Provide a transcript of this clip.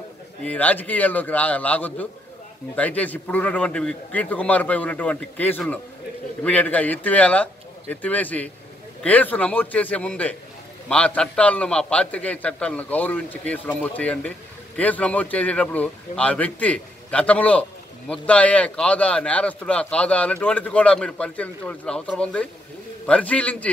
ఈ రాజకీయాల్లోకి లాగొద్దు. దయచేసి ఇప్పుడున్నటువంటి కీర్తి కుమార్పై ఉన్నటువంటి కేసులను ఇమీడియట్గా ఎత్తివేయాలా. ఎత్తివేసి కేసు నమోదు చేసే ముందే మా చట్టాలను, మా పాత్రికేయ చట్టాలను గౌరవించి కేసు నమోదు చేయండి. కేసు నమోదు చేసేటప్పుడు ఆ వ్యక్తి గతంలో ముద్దాయే కాదా, నేరస్తుడా కాదా అనేటువంటిది కూడా మీరు పరిశీలించవలసిన అవసరం ఉంది. పరిశీలించి.